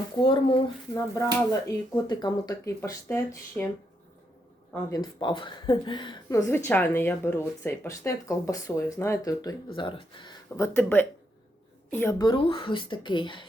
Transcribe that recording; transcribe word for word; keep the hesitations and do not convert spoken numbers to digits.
Корму набрала і котикам отакий паштет ще. А, він впав. Ну, звичайно, я беру цей паштет колбасою, знаєте, той зараз в А Т Б я беру ось такий.